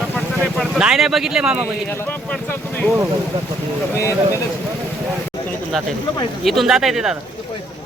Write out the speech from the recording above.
नाही नाही, बघितले मामा, बघितले. इथून जाता येते, इथून जाता येते दादा.